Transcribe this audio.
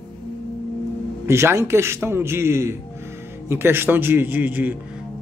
Já em questão de